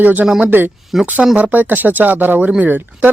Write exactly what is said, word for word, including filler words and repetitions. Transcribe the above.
योजनामध्ये नुकसान भरपाई कशाच्या आधारावर मिळेल? तर.